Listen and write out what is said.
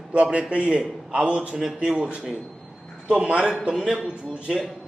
તો આપણે કહીએ આવો છે ને તેવો છે. તો મારે તમને પૂછવું છે.